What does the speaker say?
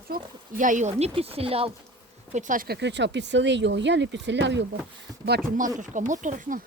Я його не підселяв. Хоч Сашка кричав, підсели його, я не підселяв його, бо бачу, матушка моторошна.